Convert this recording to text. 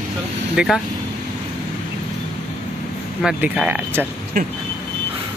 दिखा मत दिखा यार, चल।